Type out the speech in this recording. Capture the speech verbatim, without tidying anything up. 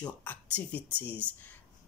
Your activities.